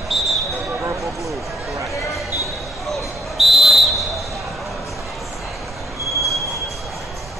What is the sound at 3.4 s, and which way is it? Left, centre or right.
Whistle, centre.